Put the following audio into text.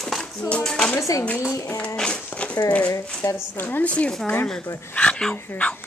Me, I'm gonna say me and her. That is not I want to see your phone. Grammar, but me and her.